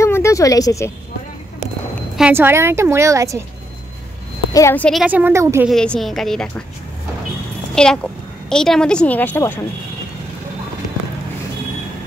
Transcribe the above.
মধ্যেও চলে এসেছে। হ্যাঁ, ঝড়ে অনেকটা মরেও গেছে। এই দেখো চেরি গাছের মধ্যে উঠে এসেছে ঝিঙে গাছ। এই দেখো, এই দেখো, এইটার মধ্যে ঝিঙে গাছটা বসানো।